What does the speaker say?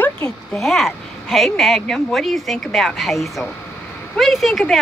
Look at that. Hey, Magnum, what do you think about Hazel? What do you think about